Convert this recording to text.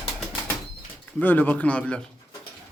Böyle bakın abiler.